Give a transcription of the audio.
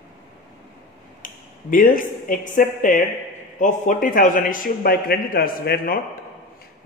Bills accepted of 40,000 issued by creditors were not.